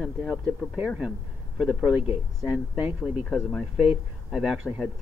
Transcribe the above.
To help to prepare him for the pearly gates. And thankfully, because of my faith, I've actually had